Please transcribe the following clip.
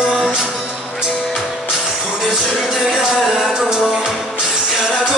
보내줄 때 가라고 가라고.